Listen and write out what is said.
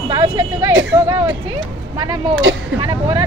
భవిష్యత్తుగా ఎక్కువగా వచ్చి మనము మన పోరాట.